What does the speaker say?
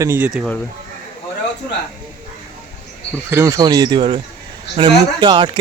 নিয়ে যেতে পারবে, পুরো ফ্রেম সহ নিয়ে যেতে পারবে, মানে মুখটা আটকে।